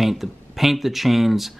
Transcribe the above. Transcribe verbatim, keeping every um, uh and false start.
Paint the, paint the chains.